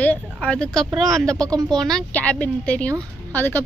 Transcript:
அதுக்கப்புறம் அந்த பக்கம் போனால் கேபின் தெரியும். அதுக்கப்புறம்.